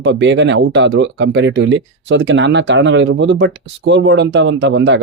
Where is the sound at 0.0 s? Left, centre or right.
Right.